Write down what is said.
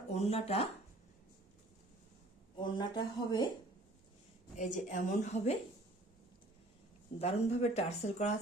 ওড়নাটা হবে এই যে এমন হবে, দারুণভাবে টার্সেল করা।